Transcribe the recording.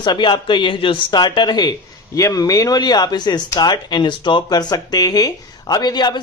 अभी आपका यह जो स्टार्टर है ये मैनुअली आप इसे start and stop कर सकते हैं। अब यदि आप